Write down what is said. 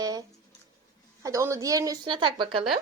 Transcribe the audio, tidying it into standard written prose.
Hadi onu diğerini üstüne tak bakalım.